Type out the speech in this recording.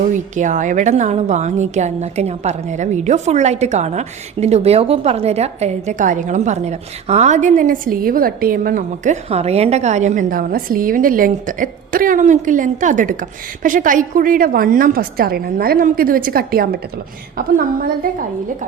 ഉപയോഗിക്കുക, എവിടെ നിന്നാണ് വാങ്ങിക്കുക എന്നൊക്കെ ഞാൻ പറഞ്ഞുതരാം. വീഡിയോ ഫുള്ളായിട്ട് കാണാം. ഇതിന്റെ ഉപയോഗവും പറഞ്ഞുതരാം, ഇതിന്റെ കാര്യങ്ങളും പറഞ്ഞുതരാം. ആദ്യം തന്നെ സ്ലീവ് കട്ട് ചെയ്യുമ്പോൾ നമുക്ക് അറിയേണ്ട കാര്യം എന്താ പറഞ്ഞാൽ സ്ലീവിന്റെ ലെങ്ത്ത് എത്രയാണോ നിങ്ങൾക്ക് ലെങ്ത്ത് അതെടുക്കാം. പക്ഷേ കൈക്കുഴിയുടെ വണ്ണം ഫസ്റ്റ് അറിയണം, എന്നാലേ നമുക്കിത് വെച്ച് കട്ട് ചെയ്യാൻ പറ്റത്തുള്ളൂ. അപ്പം നമ്മളുടെ കയ്യിൽ